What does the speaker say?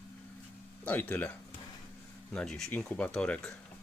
No i tyle na dziś. Inkubatorek.